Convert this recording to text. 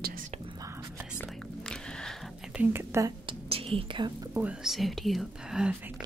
Just marvelously. I think that teacup will suit you perfectly.